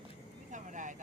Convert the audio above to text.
ไม่ธรรมดา